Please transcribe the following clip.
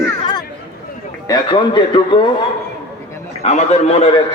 এখন যেটুকু আমাদের মনে।